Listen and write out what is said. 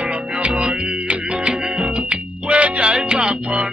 Wéjà ìfàpọ̀.